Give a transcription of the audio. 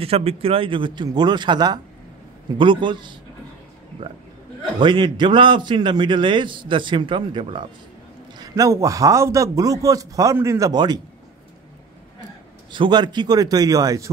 যেসব বিক্রি হয়, গুঁড়ো সাদা glucose. When it develops in the middle age, the symptom develops. Now, how the glucose formed in the body? Sugar কী করে তৈরি হয়?